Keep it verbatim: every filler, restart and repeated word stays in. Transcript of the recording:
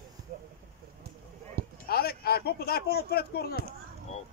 Алек, а колко дай по-напред корнера?